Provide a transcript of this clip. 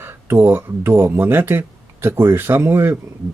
То до монети такої ж самої.